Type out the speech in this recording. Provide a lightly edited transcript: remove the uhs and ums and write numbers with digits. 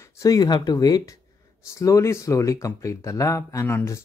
So you have to wait, slowly, slowly complete the lap and